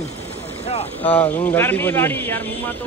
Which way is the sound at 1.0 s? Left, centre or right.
Centre.